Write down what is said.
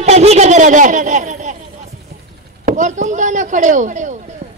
तैसी करते रहता है। और तुम दोनों खड़े हो।